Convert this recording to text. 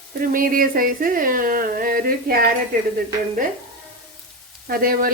ഒരു medium size ഒരു carrot എടുത്തിട്ടുണ്ട്. അതേപോലെ.